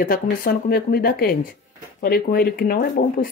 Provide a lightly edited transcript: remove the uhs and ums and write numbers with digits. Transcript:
Tá começando a comer comida quente. Falei com ele que não é bom pro